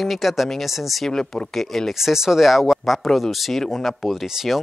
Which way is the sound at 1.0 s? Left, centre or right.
Centre.